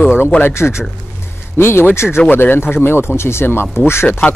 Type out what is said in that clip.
有人过来制止。你以为制止我的人他是没有同情心吗？不是，他。